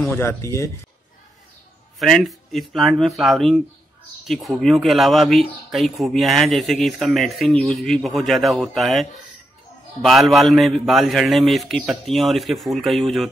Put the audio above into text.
हो जाती है। फ्रेंड्स, इस प्लांट में फ्लावरिंग की खूबियों के अलावा भी कई खूबियां हैं, जैसे कि इसका मेडिसिन यूज भी बहुत ज़्यादा होता है। बाल झड़ने में इसकी पत्तियां और इसके फूल का यूज होता है।